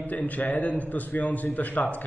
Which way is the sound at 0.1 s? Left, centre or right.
Left.